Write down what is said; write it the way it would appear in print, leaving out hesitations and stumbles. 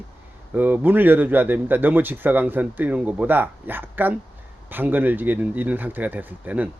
문을 열어줘야 됩니다. 너무 직사광선 뜨는 것보다 약간 반그늘지게 이런 상태가 됐을 때는.